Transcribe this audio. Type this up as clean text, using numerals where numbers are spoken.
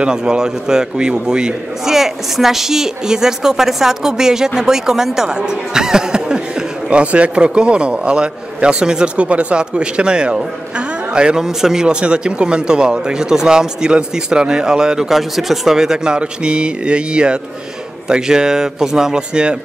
Nazvala, že to je takový obojí. Je snazší Jizerskou padesátku běžet nebo ji komentovat? Asi jak pro koho, no, ale já jsem Jizerskou padesátku ještě nejel. Aha. A jenom jsem ji vlastně zatím komentoval, takže to znám z téhle strany, ale dokážu si představit, jak náročný je jí jet. Takže poznám vlastně